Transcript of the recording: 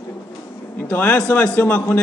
Então essa vai ser uma conexão.